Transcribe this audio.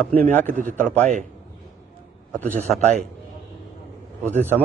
सपने में आके तुझे तड़पाए और तुझे सताए, उस दिन समझ।